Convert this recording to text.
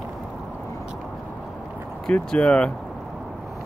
Good job.